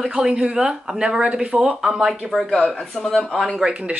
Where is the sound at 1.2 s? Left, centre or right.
Right.